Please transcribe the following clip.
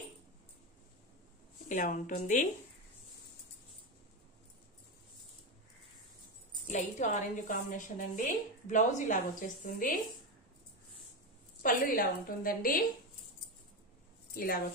ఇలా ఉంటుంది. Light orange combination అండి. బ్లౌజ్ ఇలా వచ్చేస్తుంది. పళ్ళు ఇలా ఉంటుందండి. ఇలా.